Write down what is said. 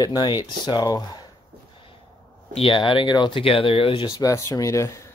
At night, so yeah, adding it all together, it was just best for me to